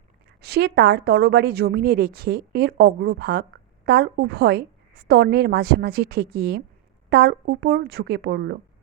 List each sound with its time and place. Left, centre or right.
0.4 s a woman's voice: right